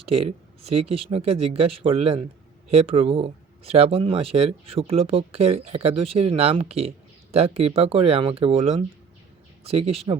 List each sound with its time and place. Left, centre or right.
0.1 s speech: right